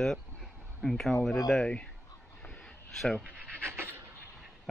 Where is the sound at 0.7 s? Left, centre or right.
Centre.